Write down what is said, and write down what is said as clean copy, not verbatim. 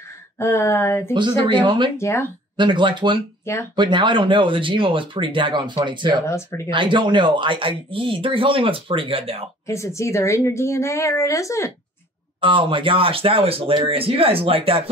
I think was it the rehoming? Yeah. The neglect one? Yeah. But now I don't know. The gene one was pretty daggone funny, too. Yeah, that was pretty good. I don't know. The rehoming one's pretty good, though. I guess it's either in your DNA or it isn't. Oh, my gosh. That was hilarious. You guys like that.